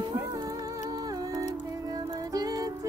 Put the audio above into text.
Think I'm addicted.